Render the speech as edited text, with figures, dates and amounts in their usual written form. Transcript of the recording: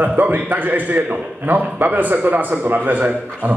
Dobrý, takže ještě jednou. No. Bavil jsem to, dal jsem to na dveře. Ano.